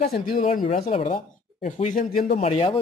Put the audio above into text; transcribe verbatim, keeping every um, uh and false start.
Sentí dolor en mi brazo, la verdad. Me fui sintiendo mareado.